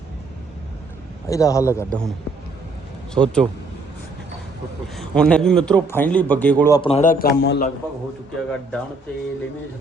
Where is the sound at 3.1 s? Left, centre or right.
Centre.